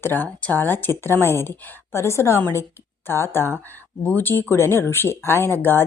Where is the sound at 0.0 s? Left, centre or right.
Left.